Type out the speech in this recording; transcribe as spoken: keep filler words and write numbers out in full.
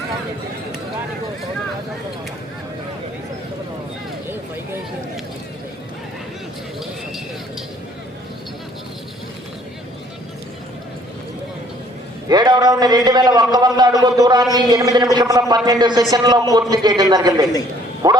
ఏడవ రౌండ్ రెండు వేల ఒక్క వంద అడుగు దూరాన్ని ఎనిమిది నిమిషముల పన్నెండు సెకండ్లో పూర్తి చేయడం జరిగింది. మూడో.